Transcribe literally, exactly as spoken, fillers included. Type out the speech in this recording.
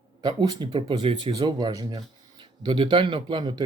Та усні пропозиції, зауваження до детального плану.